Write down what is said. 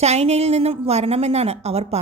ചൈനയിൽ നിന്നും വരണമെന്നാണ് അവർ.